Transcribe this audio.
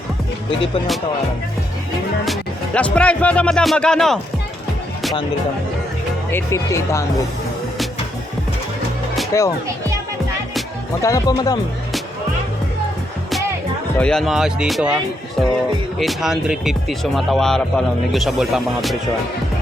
Pwede pa niyo tawaran. Last price po ito, madam, magkano? 800 kami. 850, 800. Teo. Magkano po, madam? So, yan mga guys dito ha. So, 850 sumatawara pa, no? Negotiable pa ang mga presyo ha.